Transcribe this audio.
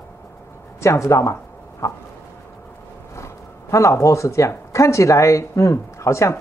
这样知道吗？好，他老婆是这样，看起来好像。